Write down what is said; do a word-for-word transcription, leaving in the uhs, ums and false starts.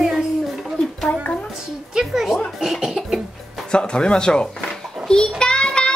いっぱいかな。ちっちゃくして。さあ食べましょう。いただ